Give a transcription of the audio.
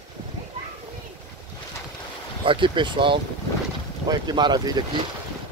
Aqui, pessoal, olha que maravilha aqui.